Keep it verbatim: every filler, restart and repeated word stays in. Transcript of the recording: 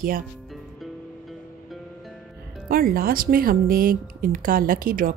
किया। और लास्ट में हमने इनका लकी ड्रॉ।